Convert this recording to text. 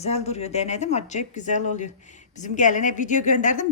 Güzel duruyor. Denedim. Acayip güzel oluyor. Bizim geline video gönderdim.